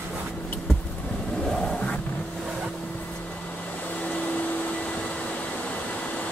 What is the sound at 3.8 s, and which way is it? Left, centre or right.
Vacuum cleaner, left.